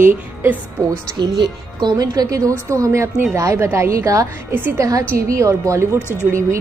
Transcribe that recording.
इस पोस्ट के लिए। कमेंट करके दोस्तों हमें अपनी राय बताइएगा। इसी तरह टीवी और बॉलीवुड से जुड़ी हुई।